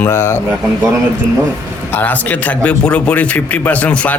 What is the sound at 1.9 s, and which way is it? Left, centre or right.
A man's voice, left.